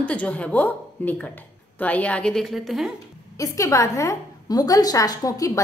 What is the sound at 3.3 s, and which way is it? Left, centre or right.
A woman's voice, left.